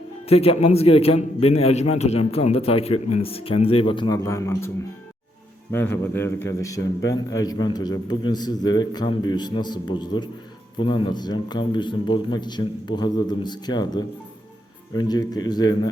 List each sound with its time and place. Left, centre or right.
0.3 s a man's voice: left
5.7 s a man's voice: centre